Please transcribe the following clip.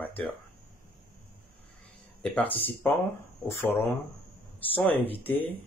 Les participants au forum sont invités.